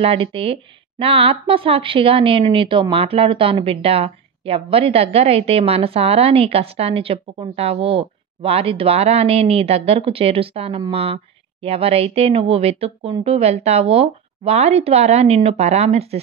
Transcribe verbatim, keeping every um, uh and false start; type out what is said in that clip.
మాట్లాడితే నా ఆత్మసాక్షిగా నేను నీతో మాట్లాడుతాను బిడ్డ. ఎవ్వరి దగ్గరైతే మనసారా నీ కష్టాన్ని చెప్పుకుంటావో వారి ద్వారానే నీ దగ్గరకు చేరుస్తానమ్మా. ఎవరైతే నువ్వు వెతుక్కుంటూ వెళ్తావో వారి ద్వారా నిన్ను పరామర్శిస్తాను.